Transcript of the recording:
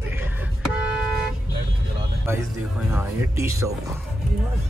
Guys देखो यहाँ ये टी शॉप।